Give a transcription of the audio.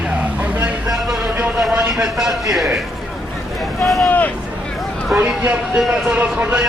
Organizator rozwiązał manifestację. Policja wzywa do rozchodzenia.